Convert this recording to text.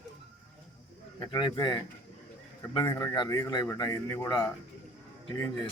ఎక్కడైతే ఇబ్బందికరంగా రేకులు అయి పెట్టినా ఇవన్నీ కూడా క్లీన్ చేసి.